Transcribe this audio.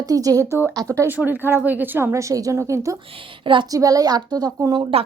যেহেতু এতটাই শরীর খারাপ হয়ে গেছিলো, আমরা সেই জন্য কিন্তু রাত্রিবেলায় আর তো কোনো।